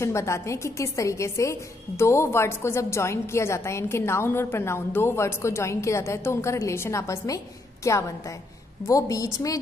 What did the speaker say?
बताते हैं कि किस तरीके से दो वर्ड्स को जब ज्वाइन किया जाता है, यानी कि नाउन और प्रोनाउन दो वर्ड्स को ज्वाइन किया जाता है तो उनका रिलेशन आपस में क्या बनता है। वो बीच में।